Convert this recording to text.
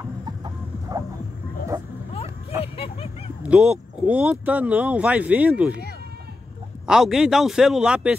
Dou conta não, vai vendo. Alguém dá um celular pra esse.